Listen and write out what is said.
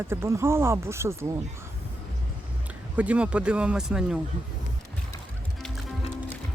Бунгало або шезлонг. Ходімо, подивимось на нього.